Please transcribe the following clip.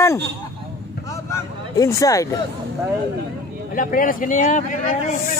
Inside. Wala, prenas ganiya.